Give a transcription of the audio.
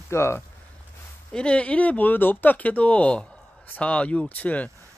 그러니까 이래 보여도 없다 해도 4, 6, 7.